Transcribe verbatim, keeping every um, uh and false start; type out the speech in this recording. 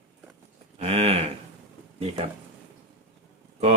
อ่า นี่ครับ ก็